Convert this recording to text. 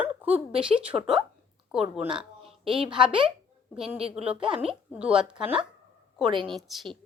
খুব বেশি ছোট করব না। এইভাবে ভেন্ডিগুলোকে আমি দু আধখানা করে নিচ্ছি।